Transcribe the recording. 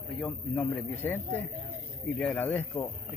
Yo, mi nombre es Vicente y le agradezco.